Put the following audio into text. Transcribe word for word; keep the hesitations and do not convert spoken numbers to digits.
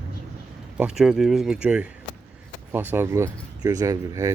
Bax, gördüyünüz bu göy fasadlı gözəl bir həyət.